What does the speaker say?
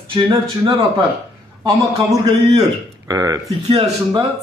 Çiğner çiğner atar. Ama kaburgayı yiyor. Evet. 2 yaşında.